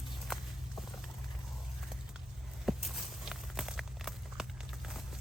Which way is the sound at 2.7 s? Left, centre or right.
Centre.